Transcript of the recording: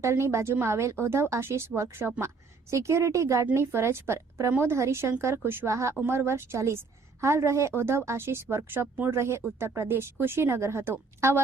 હોટલની બાજુમાં આવેલ ઓધવ આશીષ વર્કશોપમાં સિક્યોરિટી ગાર્ડની ફરજ પર પ્રમોદ હરિશંકર કુશવાહા, ઉંમર વર્ષ 40, હાલ રહે ઓધવ આશીષ વર્કશોપ, મૂળ રહે ઉત્તર પ્રદેશ, કુશીનગર હતો. આ.